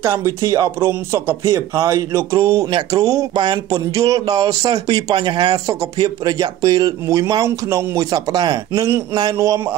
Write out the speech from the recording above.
កម្មវិធីអប់រំសុខភាព ហើយលោកគ្រូអ្នកគ្រូបានពន្យល់ដល់សិស្សពីបញ្ហាសុខភាពរយៈពេល1ម៉ោងក្នុងមួយសប្តាហ៍ និងណែនាំ។